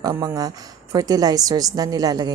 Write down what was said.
Ang mga fertilizers na nilalagay.